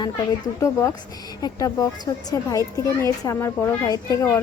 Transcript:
করবে। দুটো বক্স, একটা বক্স হচ্ছে ভাইয়ের থেকে নিয়েছে, আমার বড় ভাইয়ের থেকে। ওর।